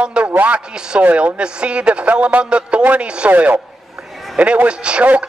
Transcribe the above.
the rocky soil, and the seed that fell among the thorny soil, and it was choked.